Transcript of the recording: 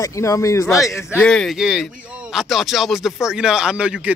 You know what I mean? It's like, yeah. I thought y'all was the first. You know, I know you get.